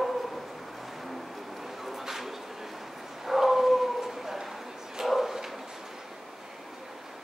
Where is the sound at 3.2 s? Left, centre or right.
Centre.